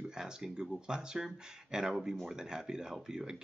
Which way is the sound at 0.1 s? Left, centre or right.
Centre.